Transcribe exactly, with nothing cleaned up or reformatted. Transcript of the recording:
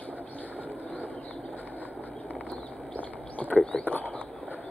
こっちがいっぱいか。